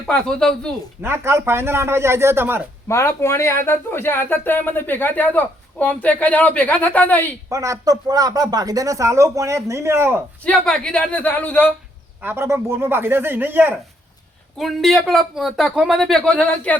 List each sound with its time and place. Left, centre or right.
0.1 s a man's voice: centre
1.0 s speech: right
2.9 s speech: left
7.5 s speech: right
10.4 s speech: centre
12.2 s speech: right
14.6 s a man's voice: centre